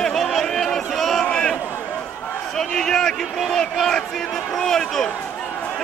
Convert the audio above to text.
Говорили з вами, що ніякі провокації не пройдуть.